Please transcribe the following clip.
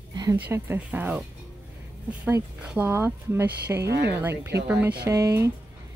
And check this out. It's like cloth mache or like paper mache.